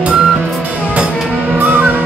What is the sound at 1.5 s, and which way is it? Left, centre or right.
Music, right.